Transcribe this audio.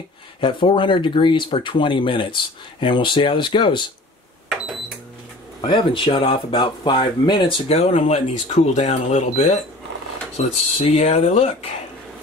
at 400 degrees for 20 minutes. And we'll see how this goes. I haven't shut off about 5 minutes ago, and I'm letting these cool down a little bit. So let's see how they look.